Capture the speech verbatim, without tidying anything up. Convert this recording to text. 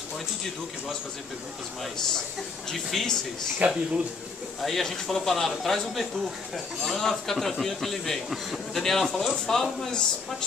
Principalmente o Didu, que gosta de fazer perguntas mais difíceis. Cabeludo. Aí a gente falou para Nara, traz o Betu. Ah, fica tranquilo que ele vem. A Daniela falou, eu falo, mas parte.